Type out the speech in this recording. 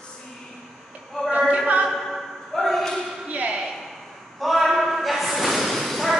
C. Over. Don't give up. Yay. Climb. Yes.